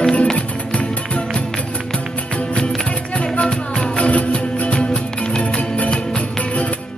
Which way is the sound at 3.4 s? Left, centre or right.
Left.